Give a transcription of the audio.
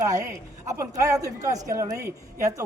आहे, आपण काय आता विकास केला नाही याचं.